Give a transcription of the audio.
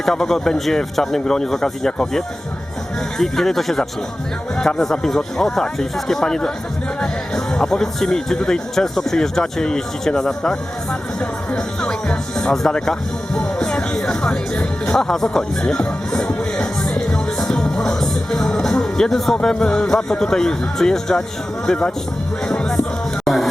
Ciekawego będzie w Czarnym Groniu z okazji Dnia Kobiet? I kiedy to się zacznie? Karne za 5 zł. O tak, czyli wszystkie panie. A powiedzcie mi, czy tutaj często przyjeżdżacie, jeździcie na nartach? A z daleka? Nie, z okolic. Aha, z okolic, nie? Jednym słowem, warto tutaj przyjeżdżać, bywać.